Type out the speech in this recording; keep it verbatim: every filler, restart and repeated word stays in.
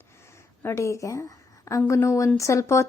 ನೋಡಿ, ಹೀಗೆ ಹಂಗೂ ಒಂದು ಸ್ವಲ್ಪ.